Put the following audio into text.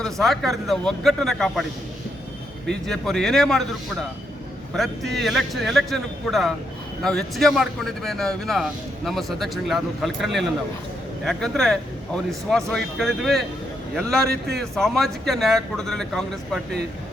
ಸಹಕಾರದಿಂದ ಒಗ್ಗಟ್ಟನ್ನು ಕಾಪಾಡಿದ್ವಿ. ಬಿಜೆಪಿ ಅವರು ಏನೇ ಮಾಡಿದ್ರು ಕೂಡ ಪ್ರತಿ ಎಲೆಕ್ಷನ್ ಕೂಡ ನಾವು ಹೆಚ್ಚಿಗೆ ಮಾಡ್ಕೊಂಡಿದ್ವಿ ವಿನ ನಮ್ಮ ಸದಸ್ಯರುಗಳು ಯಾರು ಕಳ್ಕೊಳ್ಳಿಲ್ಲ ನಾವು. ಯಾಕಂದರೆ ಅವ್ರು ವಿಶ್ವಾಸವಾಗಿ ಇಟ್ಕೊಂಡಿದ್ವಿ. ಎಲ್ಲ ರೀತಿ ಸಾಮಾಜಿಕ ನ್ಯಾಯ ಕೊಡೋದ್ರಲ್ಲಿ ಕಾಂಗ್ರೆಸ್ ಪಾರ್ಟಿ.